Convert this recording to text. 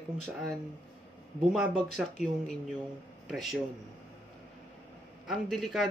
Kung saan bumabagsak yung inyong presyon. Ang delikado